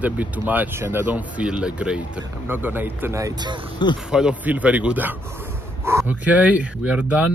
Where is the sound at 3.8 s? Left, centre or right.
Centre.